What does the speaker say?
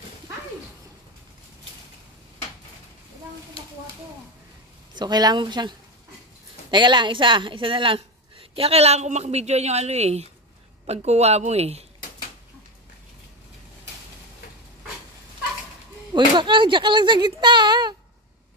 Ay! Kailangan ko makuha to. So, kailangan mo siyang... Teka lang, isa. Isa na lang. Kaya kailangan ko makabidyo yung ano eh. Pagkuha mo eh. Uy, baka diyan ka lang sa gitna ah.